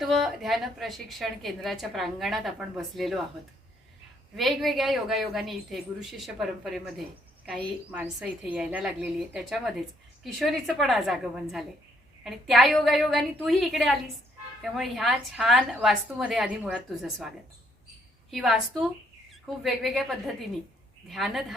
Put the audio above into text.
ध्यान प्रशिक्षण केंद्राच्या प्रांगणात आपण बसलेलो आहोत. वेगवेगळ्या योगायोगाने इथे गुरुशिष्य परंपरेमध्ये काही माणसं इथे यायला लागलेली आहेत. त्याच्यामध्येच किशोरीचं पण आज आगमन झाले आणि त्या योगायोगाने तूही इकडे आलीस. त्यामुळे ह्या छान वास्तूमध्ये आधी मुळात तुझं स्वागत. ही वास्तू खूप वेगवेगळ्या पद्धतीने ध्यान.